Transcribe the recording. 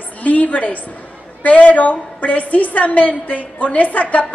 Libres, pero precisamente con esa capacidad.